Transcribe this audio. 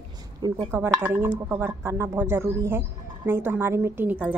इनको कवर करेंगे। इनको कवर करना बहुत ज़रूरी है, नहीं तो हमारी मिट्टी निकल जाए।